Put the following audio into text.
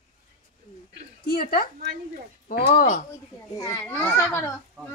কি ওটা? ও হ্যাঁ, নমস্কার করো।